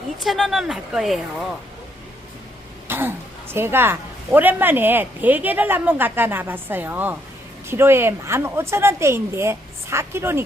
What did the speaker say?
2,000원은 할 거예요. 제가 오랜만에 대게를 한번 갖다 놔봤어요. 키로에 15,000원대인데 4kg니까.